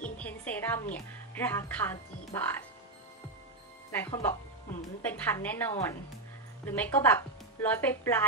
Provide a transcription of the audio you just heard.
Intense Serum เนี่ย ราคากี่บาท หลายคนบอกเป็นพันแน่นอน หรือไม่ก็แบบร้อยไปปลาย